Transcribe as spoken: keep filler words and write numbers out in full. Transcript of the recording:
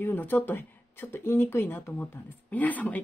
言うのちょっと、ちょっと言いにくいなと思ったんです。皆様。